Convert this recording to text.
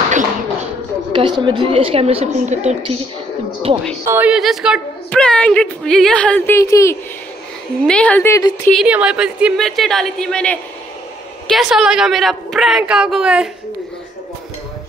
Guys, तो मैं इस कैमरे से फोन करता हूँ, ठीक है, bye. Oh, you just got pranked. ये हल्दी थी, नहीं हल्दी थी नहीं हमारे पास, इतनी मिर्चें डाली थी मैंने। कैसा लगा मेरा प्रैंक आपको गाइस?